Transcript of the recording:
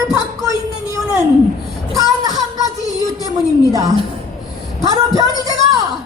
받고 있는 이유는 단 한 가지 이유 때문입니다. 바로 변희재가